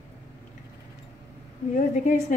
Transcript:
Viewers देखें, इसमें।